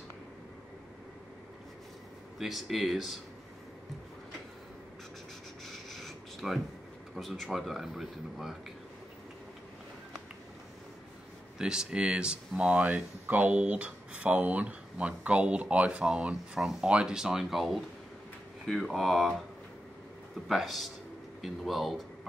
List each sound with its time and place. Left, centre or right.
2.3 s speech: centre
5.7 s writing: centre
7.2 s speech: centre
11.5 s speech: centre
20.4 s speech: centre